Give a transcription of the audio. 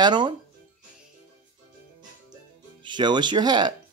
Hat on? Show us your hat.